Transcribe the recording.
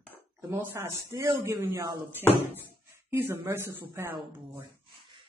The Most High still giving y'all a chance. He's a merciful power, boy.